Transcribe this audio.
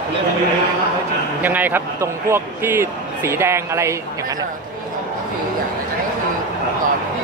ยังไงครับตรงพวกที่สีแดงอะไรอย่างนั้น คืออย่างไรก็คือ